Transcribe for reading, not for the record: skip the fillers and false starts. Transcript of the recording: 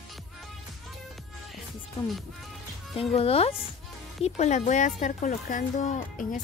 Así es como tengo dos y pues las voy a estar colocando en